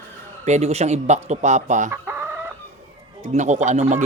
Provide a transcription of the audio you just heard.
Pwede ko siyang i-back to papa. Tignan ko kung ano magiging.